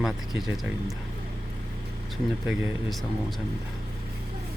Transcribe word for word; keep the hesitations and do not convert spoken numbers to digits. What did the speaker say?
스마트키 제작입니다. 천육백에 일삼공사입니다.